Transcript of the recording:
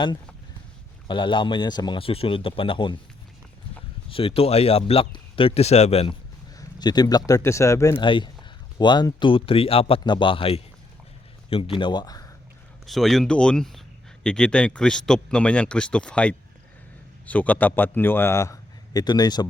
Malalaman yan sa mga susunod na panahon. So ito ay Block 37. So ito yung Block 37 ay 1, 2, 3, 4 na bahay yung ginawa. So ayun doon, kikita yung Christoph naman yan, Christoph Height. So katapat nyo, ito na yung sa